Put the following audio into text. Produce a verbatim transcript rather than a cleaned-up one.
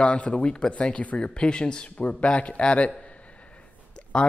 Gone for the week, but thank you for your patience. We're back at it.